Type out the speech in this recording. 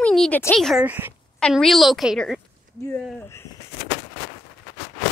We need to take her and relocate her. Yeah.